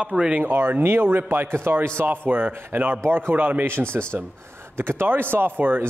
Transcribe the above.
Operating our NeoRip by Cathari software and our barcode automation system. The Cathari software is